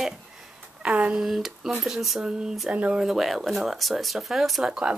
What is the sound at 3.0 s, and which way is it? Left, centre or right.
Speech, centre.